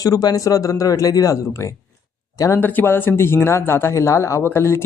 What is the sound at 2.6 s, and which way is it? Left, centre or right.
A man's voice, left.